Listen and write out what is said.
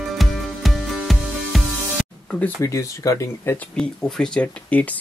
Today's video is regarding HP OfficeJet 8